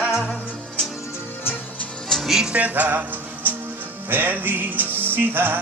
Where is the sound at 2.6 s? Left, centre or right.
Right.